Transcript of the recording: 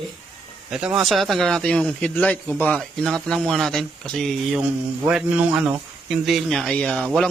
Ito mga sir, tanggalin natin yung headlight. Kung baka inangat lang muna natin kasi yung wire nung ano, hindi niya ay walang.